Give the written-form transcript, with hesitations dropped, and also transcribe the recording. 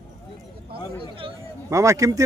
मामा, किमती?